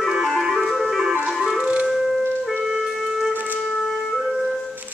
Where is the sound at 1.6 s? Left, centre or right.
Right.